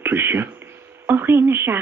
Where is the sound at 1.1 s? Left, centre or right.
Right.